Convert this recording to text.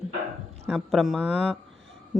அப்புறமா.